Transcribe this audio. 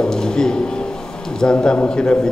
भनेदेखि जनतामुखी र।